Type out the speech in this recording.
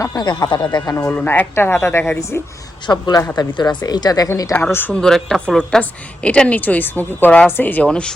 আপনাকে হাতাটা দেখানো হলো না, একটা হাতা দেখা দিছি, সবগুলোর হাতা ভিতরে আছে। এটা দেখেন, এটা আরো সুন্দর একটা ফ্লোর টাচ, এটার নিচেও স্মোকি করা আছে। এই যে অনেক।